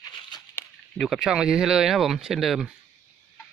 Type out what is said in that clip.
อยู่กับช่องวิธีเลยนะครับผมเช่นเดิม